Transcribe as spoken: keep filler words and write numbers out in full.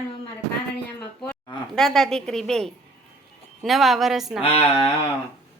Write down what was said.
અમારે પારણિયામાં પો- દાદા દીકરી બે નવા વર્ષના. હા.